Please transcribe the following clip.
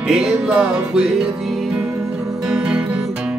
In love with you.